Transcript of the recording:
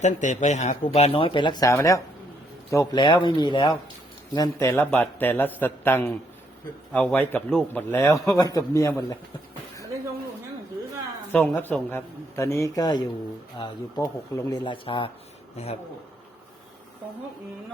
ตั้งแต่ไปหาครูบาน้อยไปรักษามาแล้ว จบแล้วไม่มีแล้ว เงินแต่ละบาทแต่ละสตังค์เอาไว้กับลูกหมดแล้ว ไว้กับเมียหมดแล้ว ไม่ได้ส่งลูกเรียนหนังสือค่ะ ส่งครับส่งครับ ตอนนี้ก็อยู่ป.6 โรงเรียนราชานะครับ ป.6